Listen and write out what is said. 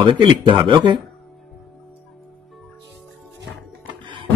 তোমাদেরকে লিখতে হবে। ওকে।